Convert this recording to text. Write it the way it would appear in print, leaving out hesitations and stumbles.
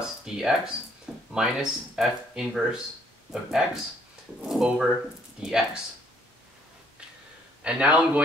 Dx minus f inverse of x over dx. And now I'm going